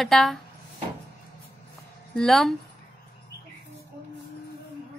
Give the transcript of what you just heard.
बटा लंब।